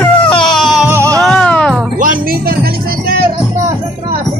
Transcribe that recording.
Oh. 1 meter, Alexander! Atras, atras!